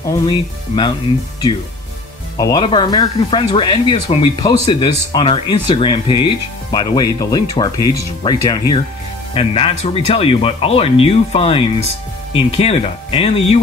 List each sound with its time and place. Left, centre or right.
0.2 s speech: centre
2.3 s speech: centre